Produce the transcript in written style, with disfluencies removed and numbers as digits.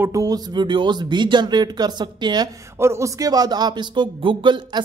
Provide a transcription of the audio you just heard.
Photos videos भी generate कर सकते हैं। और उसके बाद आप इसको गूगल